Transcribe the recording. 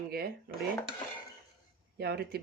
ನಿಮಗೆ ನೋಡಿ ಯಾವ ರೀತಿ.